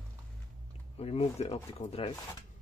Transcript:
Remove the optical drive.